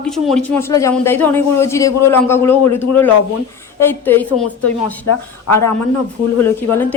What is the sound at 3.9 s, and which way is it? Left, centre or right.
Speech, centre.